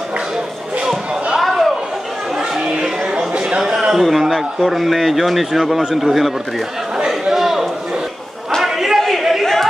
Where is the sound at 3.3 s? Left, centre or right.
Right.